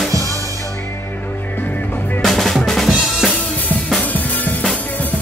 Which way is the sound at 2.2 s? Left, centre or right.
Centre.